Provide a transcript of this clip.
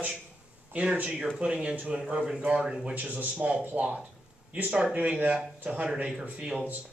Energy you're putting into an urban garden, which is a small plot. You start doing that to 100-acre fields.